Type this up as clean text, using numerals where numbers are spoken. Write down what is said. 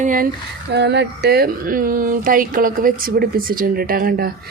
ഞാൻ നട്ട് തൈക്കളൊക്കെ വെച്ച് പിടിപ്പിച്ചിട്ടുണ്ട് കേട്ടോ. കണ്ട.